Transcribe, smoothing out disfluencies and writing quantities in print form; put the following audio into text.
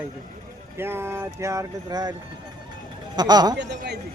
त्या त्या आरडत राहिले.